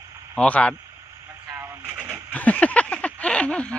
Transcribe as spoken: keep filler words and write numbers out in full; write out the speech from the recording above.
อ๋อขาด ราคามัน